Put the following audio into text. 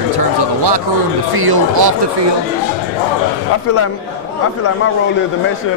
In terms of the locker room, the field, off the field? I feel like my role is to make sure.